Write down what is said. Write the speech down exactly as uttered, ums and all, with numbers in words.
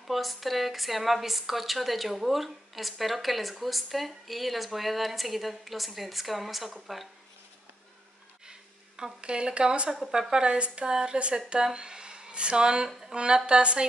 Postre que se llama bizcocho de yogur. Espero que les guste y les voy a dar enseguida los ingredientes que vamos a ocupar. Ok, lo que vamos a ocupar para esta receta son una taza y